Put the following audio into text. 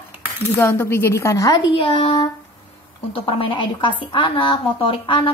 Juga untuk dijadikan hadiah, untuk permainan edukasi anak, motorik anak.